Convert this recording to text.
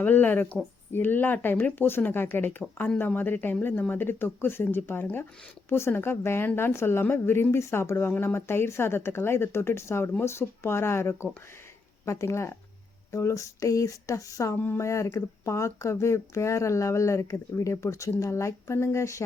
லெவலில் இருக்கும். எல்லா டைம்லேயும் பூசணிக்காய் கிடைக்கும். அந்த மாதிரி டைமில் இந்த மாதிரி தொக்கு செஞ்சு பாருங்கள். பூசணிக்காய் வேண்டான்னு சொல்லாமல் விரும்பி சாப்பிடுவாங்க. நம்ம தயிர் சாதத்துக்கெல்லாம் இதை தொட்டுட்டு சாப்பிடும்போது சூப்பராக இருக்கும். பார்த்தீங்களா எவ்வளோ டேஸ்ட்டாக செம்மையாக இருக்குது. பார்க்கவே வேறு லெவலில் இருக்குது. வீடியோ பிடிச்சிருந்தா லைக் பண்ணுங்கள், ஷேர்.